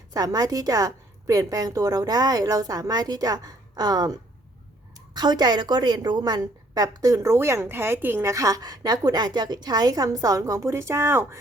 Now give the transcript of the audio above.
สามารถที่จะเปลี่ยนแปลงตัวเราได้ เราสามารถที่จะ เข้าใจแล้วก็เรียนรู้มันแบบตื่นรู้อย่างแท้จริงนะคะนะคุณอาจจะใช้คำสอนของพระพุทธเจ้า